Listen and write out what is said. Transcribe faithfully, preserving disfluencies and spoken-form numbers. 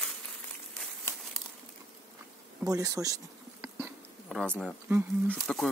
Более сочный. Разные. Угу. Что такое?